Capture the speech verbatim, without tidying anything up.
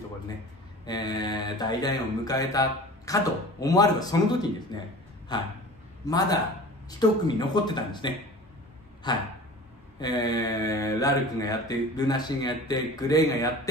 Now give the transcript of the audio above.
ところでね、えー、大団円を迎えたかと思われたその時にですね、はい、まだ一組残ってたんですね。はい。えー、ラルクがやって、ルナシーがやって、グレイがやって、